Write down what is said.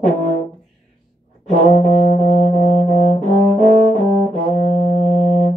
(no speech)